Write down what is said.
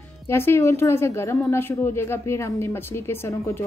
जैसे ही ऑयल थोड़ा सा गर्म होना शुरू हो जाएगा, फिर हमने मछली के सरों को जो